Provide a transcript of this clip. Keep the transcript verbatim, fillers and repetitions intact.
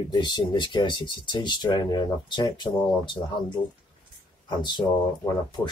This, in this case, it's a tea strainer, and I've taped them all onto the handle, and so when I push